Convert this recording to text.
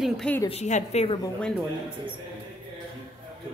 Getting paid if she had favorable wind ordinances.